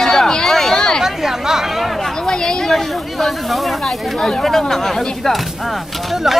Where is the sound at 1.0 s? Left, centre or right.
Centre.